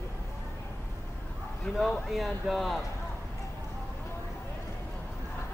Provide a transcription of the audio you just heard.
You know, and.